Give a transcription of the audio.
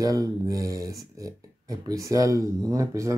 Un especial.